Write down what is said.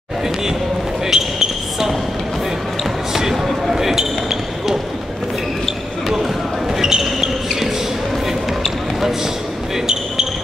2、3、4、5、6、7、8。